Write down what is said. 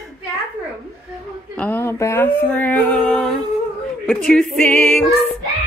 Bathroom. Oh, bathroom with two sinks.